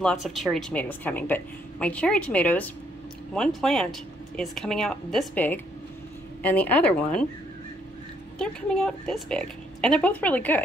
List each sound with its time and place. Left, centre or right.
0.0 s speech: centre
8.4 s speech: centre